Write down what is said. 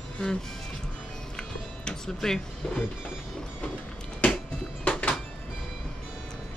That's lovely. Good.